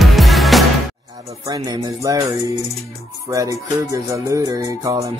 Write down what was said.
I have a friend named is Larry. Freddy Krueger's a looter, he call him.